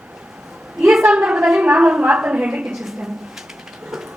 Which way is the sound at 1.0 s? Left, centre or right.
Centre.